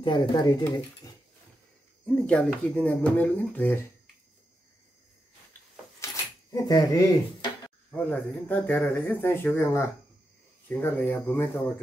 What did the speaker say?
དེ་རེད། ད་རེ་ཌི་རེད། ཨ་ནི་རྒྱབ་ལ་གཅིག་དེ་ནས་འབུ་མེ་བླུགས་ཨ་ནི་འགྲོ་ཡ་རེད། དེ་རེད། ཨོ་ལགས་སེ། ད་དེ་ར་རེད། སང་ཞོགས་ཀས་ང་ཞིང་ཁ་ལ་ཡ་འབུ་སྨན་གཏོང་བ།